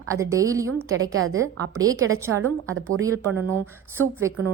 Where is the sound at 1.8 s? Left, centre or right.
Centre.